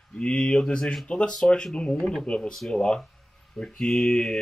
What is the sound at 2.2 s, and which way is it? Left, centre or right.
Speech, centre.